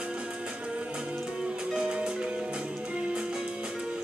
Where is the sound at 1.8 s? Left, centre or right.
Centre.